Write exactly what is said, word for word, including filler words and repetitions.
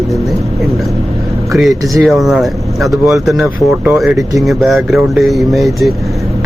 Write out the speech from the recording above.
നിന്ന് ഉണ്ട് ക്രിയേറ്റ് ചെയ്യാവുന്നതാണ്. അതുപോലെ തന്നെ photo editing, background image.